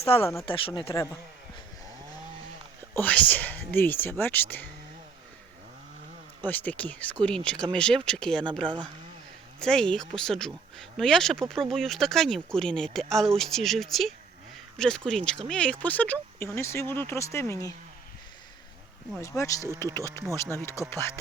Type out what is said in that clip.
Стала на те, що не треба. Ось, дивіться, бачите? Ось такі з корінчиками живчики я набрала. Це я їх посаджу. Ну, я ще попробую в стакані вкорінити, але ось ці живці вже з корінчиками, я їх посаджу, і вони собі будуть рости мені. Ось, бачите, отут от можна відкопати.